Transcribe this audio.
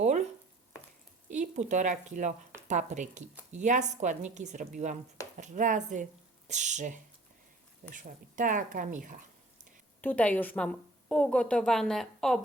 I 1,5 kilo papryki. Ja składniki zrobiłam razy 3. Wyszła mi taka micha. Tutaj już mam ugotowane.